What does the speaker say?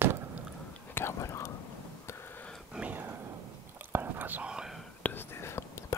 Carbonara. Mais à la façon de Steph, c'est pas.